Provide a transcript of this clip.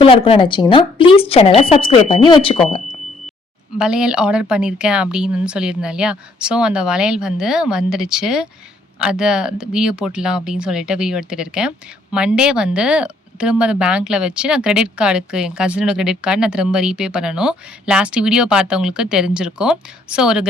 இருக்கும்னு நினச்சிங்கன்னா ப்ளீஸ் சேனலை சப்ஸ்கிரைப் பண்ணி வச்சுக்கோங்க. வளையல் ஆர்டர் பண்ணியிருக்கேன் அப்படின்னு வந்து சொல்லியிருந்தேன் இல்லையா? ஸோ அந்த வளையல் வந்து வந்துடுச்சு. அதை வீடியோ போடலாம் அப்படின்னு சொல்லிட்டு வீடியோ எடுத்துகிட்டு இருக்கேன். மண்டே வந்து திரும்ப அதை பேங்க்கில் வச்சு நான் கிரெடிட் கார்டுக்கு, என் கசினோட கிரெடிட் கார்டு நான் திரும்ப ரீபே பண்ணணும். லாஸ்ட் வீடியோ பார்த்தவங்களுக்கு தெரிஞ்சிருக்கும். ஸோ ஒரு